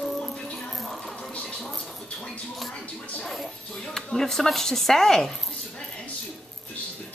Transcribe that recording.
You have so much to say.